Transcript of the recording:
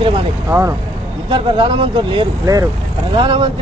మనకి. అవును. ఇద్దరు ప్రధానమంత్రులు లేరు. లేరు. ప్రధానమంత్రి.